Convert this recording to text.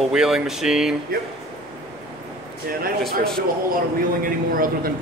Wheeling machine. Yep. Yeah, and I don't do a whole lot of wheeling anymore other than